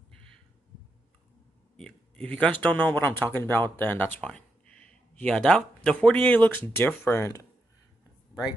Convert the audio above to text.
If you guys don't know what I'm talking about, then that's fine. Yeah, that the 48 looks different right.